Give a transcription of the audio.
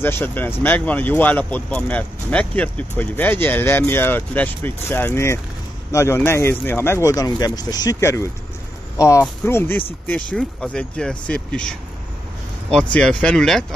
Az esetben ez megvan, jó állapotban, mert megkértük, hogy vegye le, mielőtt lespriccelné. Nagyon nehéz néha megoldanunk, de most ez sikerült. A króm díszítésünk az egy szép kis acél felület.